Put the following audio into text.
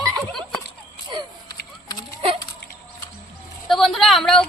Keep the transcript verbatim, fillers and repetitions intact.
তো বন্ধুরা, আমরাও।